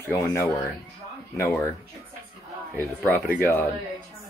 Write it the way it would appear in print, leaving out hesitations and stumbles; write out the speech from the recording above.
Going nowhere. Nowhere. He's a prophet of God.